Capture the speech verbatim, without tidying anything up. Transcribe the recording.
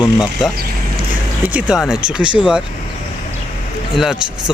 Bulunmakta. İki tane çıkışı var. İlaç.